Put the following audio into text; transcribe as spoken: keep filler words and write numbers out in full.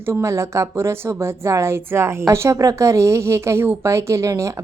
तुम्हाला कापुरासोबत जाळायचं आहे. अशा प्रकारे हे काही उपाय केल्याने.